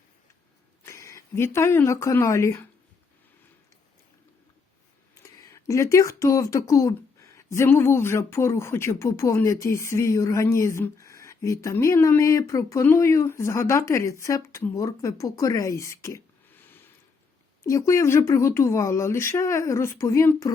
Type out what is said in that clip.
Вітаю на каналі. Для тих, хто в таку зимову вже пору хоче поповнити свій організм вітамінами, пропоную згадати рецепт моркви по-корейськи, яку я вже приготувала. Лише розповім про